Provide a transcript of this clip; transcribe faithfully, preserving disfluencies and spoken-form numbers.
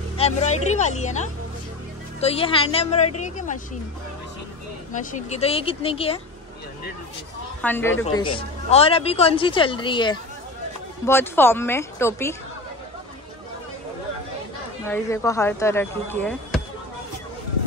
Embroidery वाली है ना? तो ये हैंड एम्ब्रॉयडरी है कि मशीन? मशीन की। तो ये कितने की है? Hundred rupees. और अभी कौन सी चल रही है बहुत फॉर्म में टोपी? गाइस देखो, हर तरह की की है।